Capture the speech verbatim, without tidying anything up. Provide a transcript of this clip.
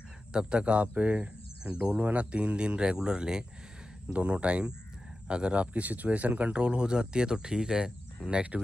तब तक आप डोलो है ना तीन दिन रेगुलर लें दोनों टाइम। अगर आपकी सिचुएशन कंट्रोल हो जाती है तो ठीक है, नेक्स्ट।